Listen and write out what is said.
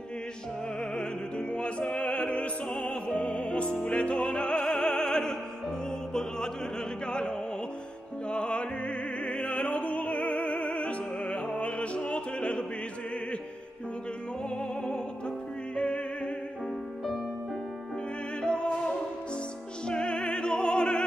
Les jeunes demoiselles s'en vont sous les tonnelles, au bras de leur galant. La lune langoureuse argente leurs baisers longuement appuyés. Hélas, j'ai dans le